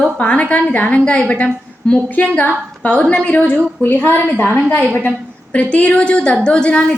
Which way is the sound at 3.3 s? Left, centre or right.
Left.